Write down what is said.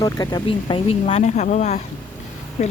รถก็จะวิ่งไปวิ่งมาเนี่ยค่ะ เพราะว่า